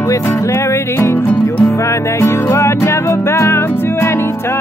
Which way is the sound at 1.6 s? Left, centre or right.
Left.